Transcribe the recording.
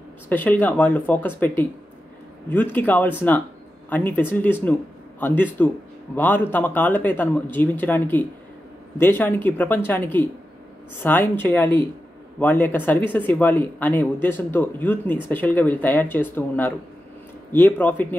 స్పెషల్గా వాళ్ళు ఫోకస్ పెట్టి యూత్కి కావాల్సిన అన్ని ఫెసిలిటీస్ను అందిస్తూ వారు తమ కాళ్ళపై తను జీవించడానికి, దేశానికి ప్రపంచానికి సాయం చేయాలి, వాళ్ళ యొక్క సర్వీసెస్ ఇవ్వాలి అనే ఉద్దేశంతో యూత్ని స్పెషల్గా వీళ్ళు తయారు చేస్తూ ఉన్నారు. ఏ ప్రాఫిట్ని